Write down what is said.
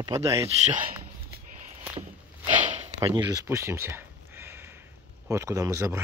Пропадает все. Пониже спустимся. Вот куда мы забрались.